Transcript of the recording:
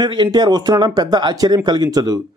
ఎన్టీఆర్ వస్తుండడం పెద్ద ఆశ్చర్యం కలిగించదు.